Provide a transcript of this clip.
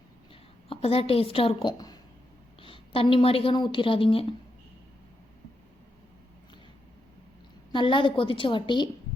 அப்போ தான் டேஸ்ட்டாக இருக்கும். தண்ணி மாதிரிக்கான ஊற்றிடாதீங்க. நல்லா அது கொதித்த வாட்டி.